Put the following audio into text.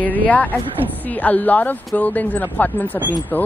Area. As you can see, a lot of buildings and apartments are being built.